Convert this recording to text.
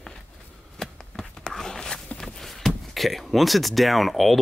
Okay, once it's down all the